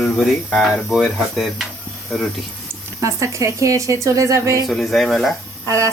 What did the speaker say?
বড়ি আর বউয়ের হাতের রুটি। নাস্তা খেয়ে খেয়ে সে চলে যাবে। চলে যায় মেলা। আর।